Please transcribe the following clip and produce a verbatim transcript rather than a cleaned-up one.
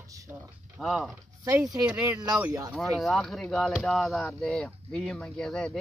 अच्छा। हाँ। सही सही रेट लाओ यार। हुन आखिरी गाल दस हज़ार दे, बीह मंगे से।